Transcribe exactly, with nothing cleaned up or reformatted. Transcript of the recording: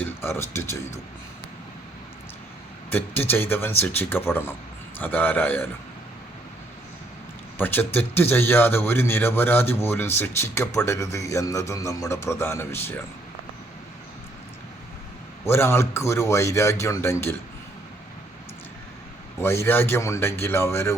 Arrest ചെയ്തു. തെറ്റ് ചെയ്തവൻ ശിക്ഷിക്കപ്പെടണം, അതാരായാലും. പക്ഷെ തെറ്റ് ചെയ്യാതെ ഒരു നിരപരാധി പോലും ശിക്ഷിക്കപ്പെടരുത് എന്നതും നമ്മുടെ പ്രധാന വിഷയമാണ്. ഒരാൾക്ക് ഒരു വൈരാഗ്യമുണ്ടെങ്കിൽ വൈരാഗ്യമുണ്ടെങ്കിൽ അവരെ.